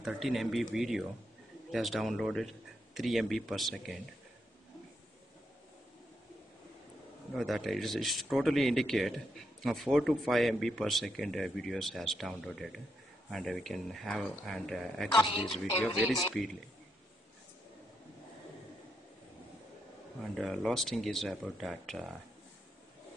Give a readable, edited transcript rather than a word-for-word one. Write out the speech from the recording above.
13 MB video, it has downloaded 3 MB per second. No, that is totally indicate 4 to 5 MB per second videos has downloaded, and we can have and access this video very speedily. And last thing is about that.